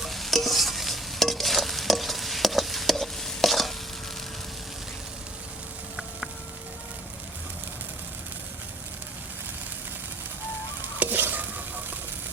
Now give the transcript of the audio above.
(no speech)